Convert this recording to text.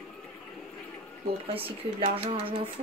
Bon, après, c'est que de l'argent, je m'en fous.